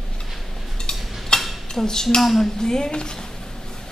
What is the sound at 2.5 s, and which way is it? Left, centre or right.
Dishes, centre.